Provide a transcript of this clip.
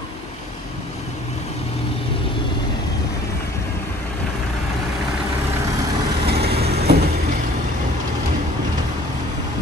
(no speech)